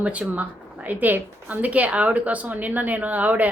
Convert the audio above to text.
చిమ్మ. అయితే అందుకే ఆవిడ కోసం నిన్న నేను ఆవిడ.